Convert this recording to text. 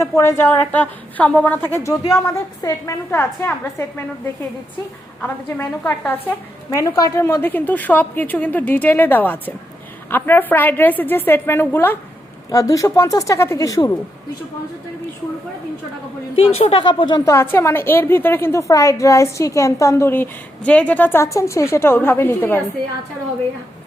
পড়ে যাওয়ার একটা সম্ভাবনা থাকে। যদিও আমাদের সেট মেনুটা আছে, আমরা সেট মেনু দেখিয়ে দিচ্ছি। আমাদের যে মেনু কার্ডটা আছে, মেনু কার্ডের মধ্যে কিন্তু সব কিছু কিন্তু ডিটেলে দেওয়া আছে। আপনার ফ্রাইড রাইসের যে সেট মেনুগুলো 250 টাকা থেকে শুরু, 250 টাকা থেকে শুরু করে 300 টাকা পর্যন্ত। 300 টাকা পর্যন্ত আছে। মানে এর ভিতরে কিন্তু fried rice, chicken, tandoori, যে যেটা চাচ্ছেন সে সেটা ওইভাবে নিতে পারবেন। আছে, আচার হবে।